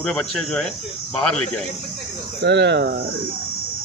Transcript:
पूरे बच्चे जो है बाहर लेके आएंगे। सर।